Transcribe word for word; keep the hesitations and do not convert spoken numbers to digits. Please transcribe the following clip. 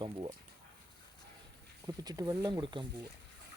പോവാ. കുളിപ്പിച്ചിട്ട് വെള്ളം കൊടുക്കാൻ പോവാ.